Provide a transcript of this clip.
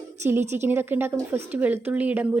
Chilli chicken ഇതൊക്കെ ഉണ്ടാക്കുമ്പോൾ first വെളുത്തുള്ളി ഇടുമ്പോൾ.